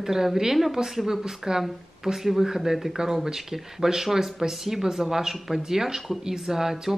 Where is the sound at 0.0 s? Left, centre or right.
Centre.